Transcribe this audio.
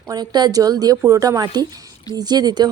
অনেকটা জল দিয়ে পুরোটা মাটি ভিজিয়ে দিতে।